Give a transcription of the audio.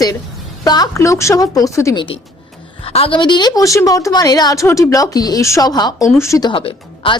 প্রাক লোকসভা প্রস্তুতি মিটিং। আগামী দিনে পশ্চিম বর্ধমানের 18টি ব্লকই এই সভা অনুষ্ঠিত হবে। আজ।